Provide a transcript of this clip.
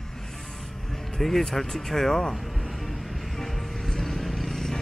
되게 잘 찍혀요.